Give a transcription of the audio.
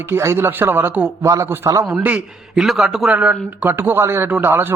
5 లక్షల వరకు వాళ్లకు స్థలం ఉండి ఇల్లు కట్టుకోగలిగినటువంటి ఆలోచన.